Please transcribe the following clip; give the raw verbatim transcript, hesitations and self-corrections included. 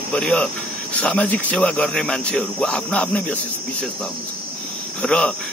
तात्पर्य सामाजिक सेवा गर्ने मान्छेहरूको आफ्नो आफ्नै विशेषता हुन्छ र।